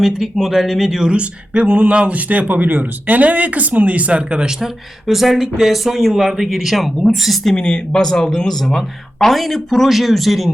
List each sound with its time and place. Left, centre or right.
0.0 s speech: centre
1.0 s speech: right
4.6 s speech: centre
7.5 s speech: centre